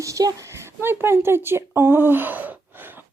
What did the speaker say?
No i pamiętajcie o